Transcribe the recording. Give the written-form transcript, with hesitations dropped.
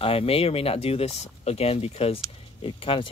I may or may not do this again because it kind of